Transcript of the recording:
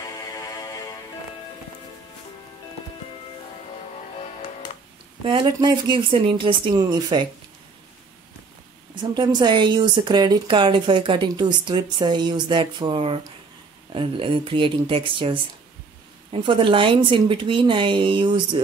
Palette knife gives an interesting effect. Sometimes I use a credit card. If I cut into strips, I use that for creating textures. And for the lines in between, I used